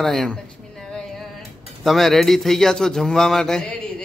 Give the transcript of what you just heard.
નારાયણ. લક્ષ્મીનારાયણ. તમે રેડી થઈ ગયા છો જમવા માટે? રેડી.